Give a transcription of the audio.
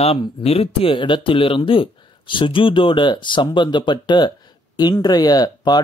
நாம் நிறுத்திய இடத்திலிருந்து சுஜூதோட சம்பந்தப்பட்ட இன்றைய